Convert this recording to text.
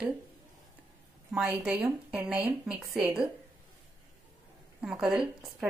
മൈദയും എണ്ണയും മിക്സ് ചെയ്ത് നമുക്കതിൽ സ്പ്രെഡ്.